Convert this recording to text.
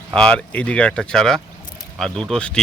আর এইদিকে একটা চারা আর দুটো স্টিক।